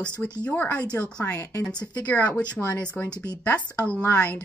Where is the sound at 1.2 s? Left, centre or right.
Left.